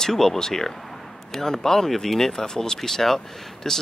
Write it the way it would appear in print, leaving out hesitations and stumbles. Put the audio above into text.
Two bubbles here. And on the bottom of the unit, if I fold this piece out, this